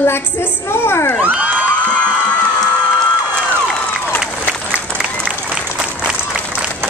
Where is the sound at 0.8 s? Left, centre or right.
Left.